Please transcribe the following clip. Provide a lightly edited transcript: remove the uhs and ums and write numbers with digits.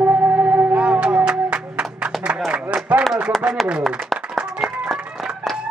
Bravo. Bravo. A ver, palmas, compañeros.